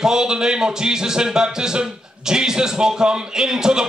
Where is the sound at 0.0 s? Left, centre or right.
Centre.